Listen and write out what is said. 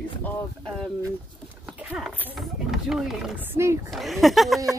Of cats enjoying snooker and enjoying.